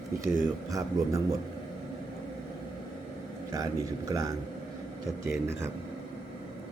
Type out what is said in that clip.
นี่คือภาพรวมทั้งหมด สถานีศูนย์กลาง ชัดเจนนะครับ